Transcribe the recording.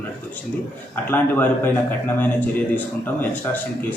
తెలిసింది. అట్లాంటి వారిపైన కఠినమైన చర్య తీసుకుంటాము. Extortion case.